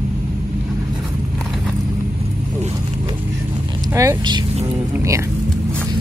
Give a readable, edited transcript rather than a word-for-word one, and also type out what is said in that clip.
Ooh, roach. Roach? Mm-hmm. Yeah.